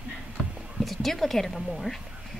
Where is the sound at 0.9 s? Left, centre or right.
Centre.